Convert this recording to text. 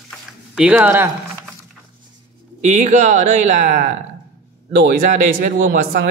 Ý G nào. Ý G ở đây là đổi ra decimet vuông và cm.